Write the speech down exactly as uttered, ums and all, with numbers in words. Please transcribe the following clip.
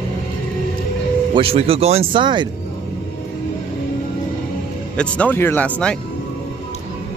Wish we could go inside. It snowed here last night.